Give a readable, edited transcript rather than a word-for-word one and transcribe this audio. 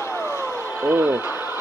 Oh.